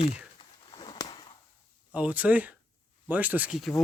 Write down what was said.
А оцей, бачите, скільки.